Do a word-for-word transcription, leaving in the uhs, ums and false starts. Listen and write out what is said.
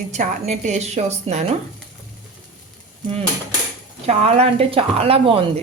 చా నేను టేస్ట్ చూస్తున్నాను. చాలా అంటే చాలా బాగుంది.